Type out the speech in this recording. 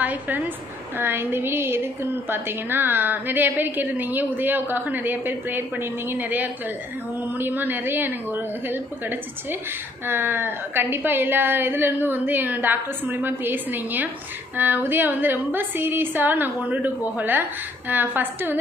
Hi friends, இந்த video எதுக்குன்னு பார்த்தீங்கன்னா, நிறைய பேர் கேட்டிருந்தீங்க, உதயாவுக்காக நிறைய பேர் ப்ரேயர் பண்ணியிருந்தீங்க. நிறையா உங்கள் மூலியமாக நிறைய எனக்கு ஒரு ஹெல்ப் கிடச்சிச்சு. கண்டிப்பாக எல்லா இதுலேருந்தும் வந்து என் டாக்டர்ஸ் மூலிமா பேசுனீங்க. உதயா வந்து ரொம்ப சீரியஸாக நான் கொண்டுட்டு போகலை. ஃபஸ்ட்டு வந்து